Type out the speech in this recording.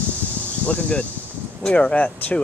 Looking good. We are at 2